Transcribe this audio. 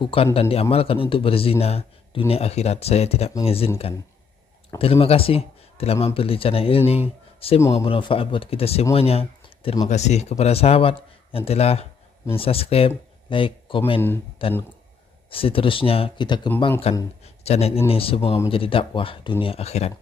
Dan diamalkan untuk berzina, dunia akhirat saya tidak mengizinkan. Terima kasih telah mampir di channel ini. Semoga bermanfaat buat kita semuanya. Terima kasih kepada sahabat yang telah mensubscribe, like, komen, dan seterusnya. Kita kembangkan channel ini, semoga menjadi dakwah dunia akhirat.